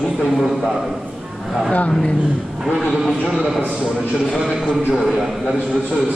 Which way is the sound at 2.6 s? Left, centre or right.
Centre.